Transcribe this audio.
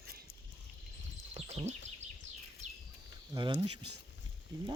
Bakalım. Öğrenmiş misin? Bilmem.